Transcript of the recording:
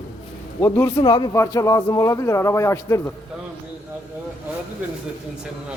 O dursun abi, parça lazım olabilir. Arabayı açtırdık. Tamam, aradı beni zaten senin.